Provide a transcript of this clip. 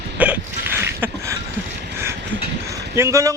Yung gulong.